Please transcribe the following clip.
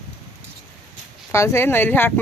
Fazer não, ele já